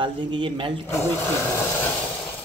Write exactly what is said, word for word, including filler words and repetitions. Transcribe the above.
डाल देंगे ये मेल्ट की हुई चीनी।